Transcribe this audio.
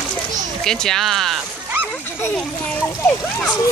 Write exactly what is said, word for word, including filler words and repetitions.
Good job.